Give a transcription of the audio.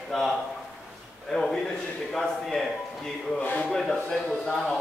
Da, evo, vidjet ćete kasnije i ugleda svetlost dana.